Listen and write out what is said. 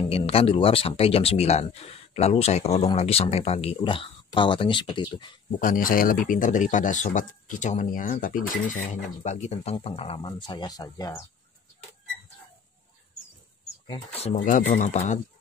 Dinginkan di luar sampai jam 9. Lalu saya kerodong lagi sampai pagi. Udah, perawatannya seperti itu. Bukannya saya lebih pintar daripada sobat kicau mania, tapi di sini saya hanya berbagi tentang pengalaman saya saja. Oke, semoga bermanfaat.